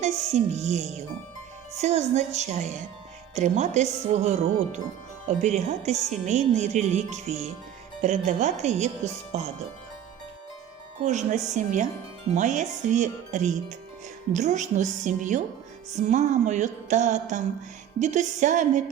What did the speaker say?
Сім'єю. Це означає тримати свого роду, оберігати сімейні реліквії, передавати їх у спадок. Кожна сім'я має свій рід, дружну сім'ю з мамою, татом, дідусями.